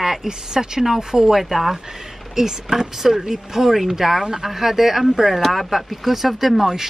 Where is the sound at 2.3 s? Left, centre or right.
Centre.